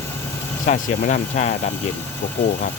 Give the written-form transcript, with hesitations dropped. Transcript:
ชาเขียวมะนำชาดำเย็นโกโก้ครับ